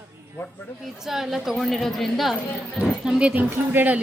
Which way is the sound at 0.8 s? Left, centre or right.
Centre.